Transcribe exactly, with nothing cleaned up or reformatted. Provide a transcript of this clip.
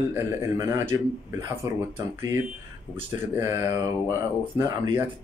المناجم بالحفر والتنقيب وأثناء عمليات.